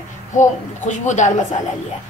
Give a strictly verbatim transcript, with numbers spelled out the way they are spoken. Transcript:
वो खुशबूदार मसाला लिया।